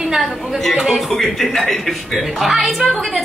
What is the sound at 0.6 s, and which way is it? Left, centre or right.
A man's voice, centre.